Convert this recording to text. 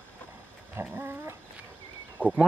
Guck mal.